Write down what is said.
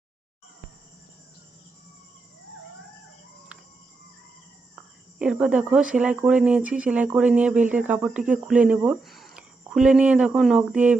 এরপর দেখো সেলাই করে নিয়েছি। সেলাই করে নিয়ে বেল্টের কাপড়টিকে খুলে নেব। খুলে নিয়ে দেখো নখ দিয়ে।